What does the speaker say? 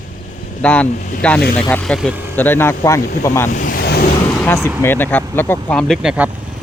ด้านอีกด้านหนึ่งนะครับ ก็คือจะได้หน้ากว้างอยู่ที่ประมาณ 50 เมตรนะครับ แล้วก็ความลึกนะครับ